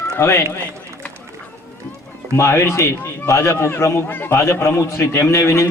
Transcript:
હવે મહાવીરસિંહ, ભાજપ ઉપપ્રમુખ, ભાજપ પ્રમુખ શ્રી, તેમને વિનંતી.